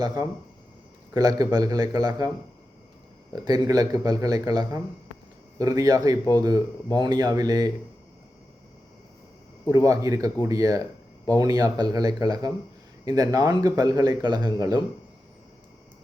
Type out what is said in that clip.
கழகம், கிழக்கு பல்கலைக்கழகம், தென்கிழக்கு பல்கலைக்கழகம், இறுதியாக இப்போது வவுனியாவிலே உருவாகி இருக்கக்கூடிய வவுனியா பல்கலைக்கழகம். இந்த 4 பல்கலைக்கழகங்களும்.